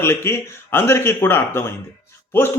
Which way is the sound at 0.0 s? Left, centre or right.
Left.